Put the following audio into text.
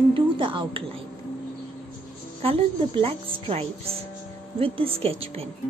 And do the outline. Color the black stripes with the sketch pen.